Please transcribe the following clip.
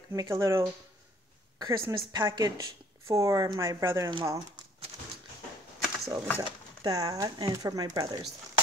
Make a little Christmas package for my brother-in-law. So we got that, and for my brothers.